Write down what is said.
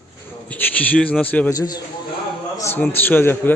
İki kişiyiz, nasıl yapacağız? Sıkıntı çıkacak biraz.